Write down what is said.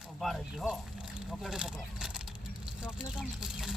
ઉભા રહેજો હો, ચોકલેટો પકડો. ચોકલેટ આમ.